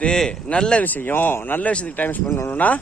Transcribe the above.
நல்ல விஷயம், நல்ல விஷயத்துக்கு டைம் ஸ்பெண்ட் பண்ணணும்னா.